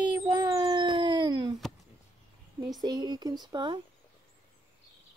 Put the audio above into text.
One. Can you see who you can spy?